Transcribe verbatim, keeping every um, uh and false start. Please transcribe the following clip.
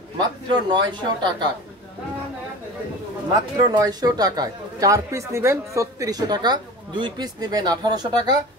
মাত্র নয়শো টাকা, মাত্র নয়শো টাকায়। চার পিস নেবেন ছত্রিশশো টাকা, দুই পিস নেবেন আঠারোশো টাকা।